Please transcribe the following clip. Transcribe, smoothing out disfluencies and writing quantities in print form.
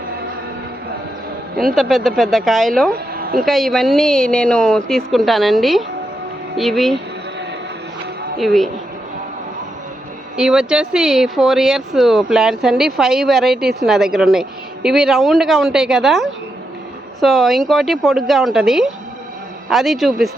ఎంత పెద్ద పెద్ద కాయలు. ఇంకా ఇవన్నీ నేను తీసుకుంటానండి. ఇవి వచ్చేసి 4 ఇయర్స్ ప్లాంట్స్ అండి. 5 వెరైటీస్ నా దగ్గర ఉన్నాయి. ఇవి రౌండ్గా ఉంటాయి కదా, సో ఇంకోటి పొడుగ్గా ఉంటుంది, అది చూపిస్తాను.